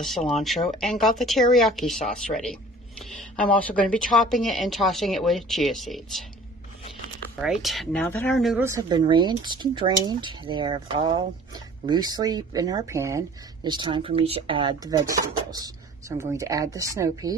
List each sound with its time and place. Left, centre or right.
0.3 s speech: centre
7.6 s speech: centre